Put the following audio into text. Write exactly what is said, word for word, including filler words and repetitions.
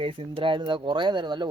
ഇന്ദ്രായാലും ഇതാ കുറേ നേരം നല്ല.